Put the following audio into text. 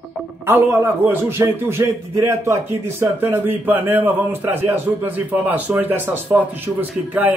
Alô, Alagoas, urgente, urgente, direto aqui de Santana do Ipanema, vamos trazer as últimas informações dessas fortes chuvas que caem.